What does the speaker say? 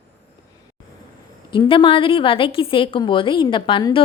இந்த மாதிரி வதக்கி சேர்க்கும்போது இந்த